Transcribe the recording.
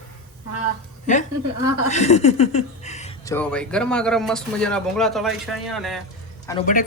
હા. હે, જો ભાઈ, ગરમા ગરમ મસ્ત મજાના ભૂંગળા તળાય છે અહીંયા અને આનું બટેકા.